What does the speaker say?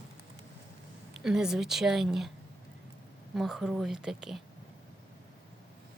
Незвичайні махрові такі.